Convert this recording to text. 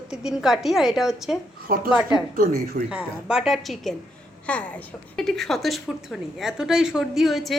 প্রত্যেকদিন কাটি। আর এটা হচ্ছে বাটার। স্বতঃস্ফূর্ত নেই শরীরটা। হ্যাঁ, বাটার চিকেন। হ্যাঁ, ঠিক স্বতঃস্ফূর্ত নেই, এতটাই সর্দি হয়েছে।